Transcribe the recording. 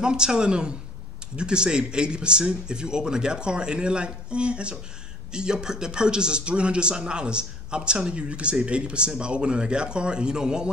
I'm telling them you can save 80% if you open a Gap card, and they're like, the purchase is $300 something. I'm telling you, you can save 80% by opening a Gap card, and you don't want one.